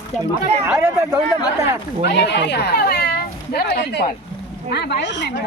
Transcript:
अरे तर घेऊन जा म्हातारा. हा, बाळूक नाही.